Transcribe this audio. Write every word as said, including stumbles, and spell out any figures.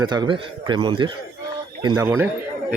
থাকবে প্রেম মন্দির বৃন্দাবনে।